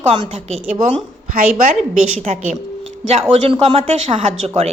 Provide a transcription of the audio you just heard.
কম থাকে এবং ফাইবার বেশি থাকে, যা ওজন কমাতে সাহায্য করে।